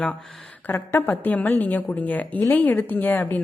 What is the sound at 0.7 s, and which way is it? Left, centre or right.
A woman's voice, left.